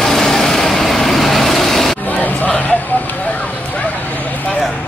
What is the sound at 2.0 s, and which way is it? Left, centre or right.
Music, left.